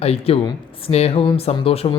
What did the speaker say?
ഐക്യവും സ്നേഹവും സന്തോഷവും.